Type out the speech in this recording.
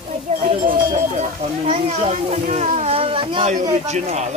Fanno un ciacullu mai originale.